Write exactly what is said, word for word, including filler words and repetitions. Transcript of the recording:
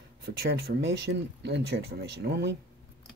For transformation, and transformation only.